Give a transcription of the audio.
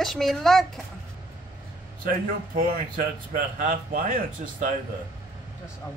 Wish me luck. So you're pouring so it's about halfway or just over? Just a